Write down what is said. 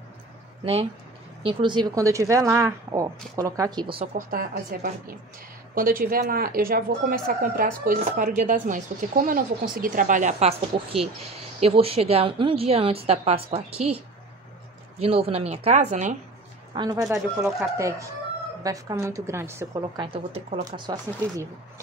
Né? Inclusive, quando eu tiver lá, ó, vou colocar aqui, vou só cortar as rebarbinhas. Quando eu tiver lá, eu já vou começar a comprar as coisas para o Dia das Mães. Porque como eu não vou conseguir trabalhar a Páscoa, porque eu vou chegar um dia antes da Páscoa aqui, de novo na minha casa, né? Ah, não vai dar de eu colocar tag. Vai ficar muito grande se eu colocar, então eu vou ter que colocar só a Sempre Viva.